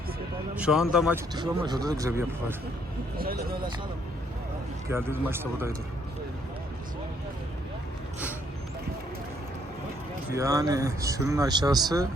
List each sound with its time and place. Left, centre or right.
0.5 s speech: centre
3.2 s speech: right
4.9 s speech: centre
10.3 s speech: centre